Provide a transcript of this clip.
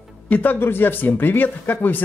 Итак, друзья, всем привет! Как вы все